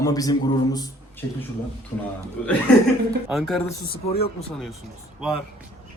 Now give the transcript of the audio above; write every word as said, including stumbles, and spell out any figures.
Ama bizim gururumuz. Çekil şuradan. Tuna. Ankara'da su sporu yok mu sanıyorsunuz? Var.